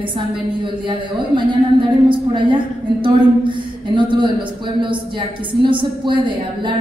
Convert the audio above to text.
Han venido el día de hoy. Mañana andaremos por allá, en Tórim, en otro de los pueblos yaquis. Si no se puede hablar